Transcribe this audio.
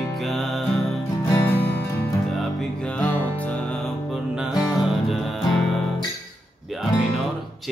Tapi kau tak pernah ada. Di A minor, C.